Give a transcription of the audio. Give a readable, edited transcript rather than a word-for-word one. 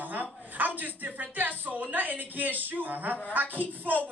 I'm just different, that's all. Nothing against you. I keep flowing.